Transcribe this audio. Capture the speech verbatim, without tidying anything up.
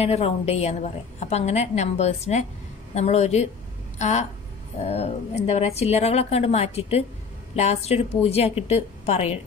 Round ചെയ്യാന്ന് പറയും. അപ്പം അങ്ങനെ നമ്പേഴ്സിനെ നമ്മളൊരു ആ എന്താ പറയുക, ചില്ലറകളൊക്കെ അങ്ങോട്ട് മാറ്റിയിട്ട് ലാസ്റ്റ് ഒരു പൂജ്യമാക്കിയിട്ട് പറയും.